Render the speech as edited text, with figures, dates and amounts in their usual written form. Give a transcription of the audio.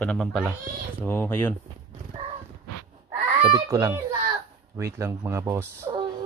Pa naman pala. So ayun. Kabit ko lang. Wait lang mga boss.